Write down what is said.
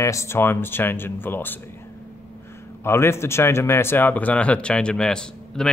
Mass times change in velocity. I left the change in mass out because I know the change in mass, the